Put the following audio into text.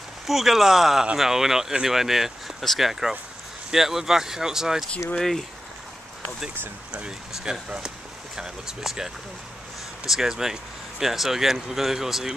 Boogala! No, we're not anywhere near a scarecrow. Yeah, we're back outside QE. Oh, Dixon, maybe a scarecrow. It kind of looks a bit scarecrow. It scares me. Yeah, so again, we're going to go see.